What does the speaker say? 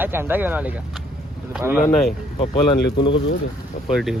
काय थंडा घेऊन आले का? तुला नाही, पप्पाला आणले. तू नको पिऊ ते पप्पा.